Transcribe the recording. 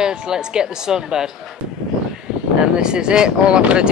Let's get the sunbed. And this is it. All I've got to